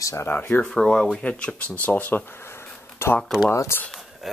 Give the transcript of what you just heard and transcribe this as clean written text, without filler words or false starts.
Sat out here for a while. We had chips and salsa, talked a lot.